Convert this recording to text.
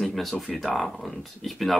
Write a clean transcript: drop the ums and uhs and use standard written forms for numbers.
Nicht mehr so viel da und ich bin